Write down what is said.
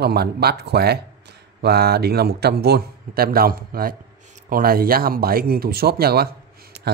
Là mạnh, bass khỏe và điện là 100V, tem đồng. Đấy. Con này thì giá 27, nguyên thùng xốp nha các bác.